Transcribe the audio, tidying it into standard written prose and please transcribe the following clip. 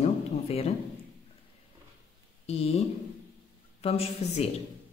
Estão a ver? E vamos fazer.